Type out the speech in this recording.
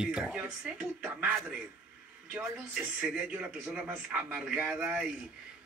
Yo sé. ¡Puta madre! Yo lo sé. Sería yo la persona más amargada y